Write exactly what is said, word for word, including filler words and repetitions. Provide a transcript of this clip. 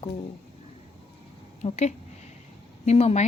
Okay, ನಿಮ್ಮ mind.